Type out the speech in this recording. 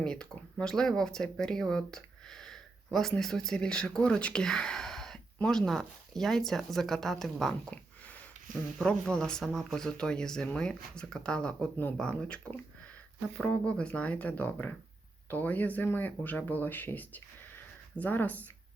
Замітку. Можливо, в цей період у вас несуться більше курочки. Можна яйця закатати в банку. Пробувала сама позатої зими, закатала одну баночку на пробу, ви знаєте, добре. Тої зими вже було 6. Зараз.